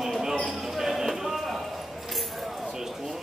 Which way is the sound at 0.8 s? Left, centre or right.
Centre.